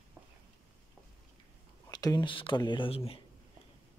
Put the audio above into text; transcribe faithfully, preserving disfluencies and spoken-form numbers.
Ahorita hay unas escaleras, güey.